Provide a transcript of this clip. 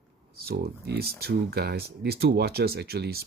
So these two guys, these two watches actually.